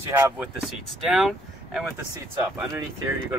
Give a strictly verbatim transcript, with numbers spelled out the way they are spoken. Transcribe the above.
You have with the seats down and with the seats up. Underneath here, you're gonna